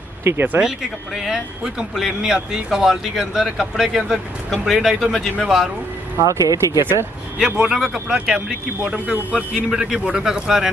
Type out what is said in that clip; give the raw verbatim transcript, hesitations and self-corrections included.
ठीक है सर। मिल के कपड़े हैं, कोई कंप्लेंट नहीं आती क्वालिटी के अंदर, कपड़े के अंदर कंप्लेंट आई तो मैं जिम्मेवार हूँ, ओके ठीक है ठीक है। सर। ये बॉटम का कपड़ा कैमरिक की बॉटम के ऊपर तीन मीटर की बॉटम का कपड़ा।